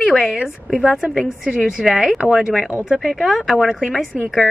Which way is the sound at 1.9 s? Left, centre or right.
Centre.